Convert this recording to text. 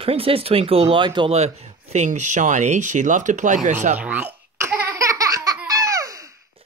Princess Twinkle liked all the things shiny. She loved to play dress up.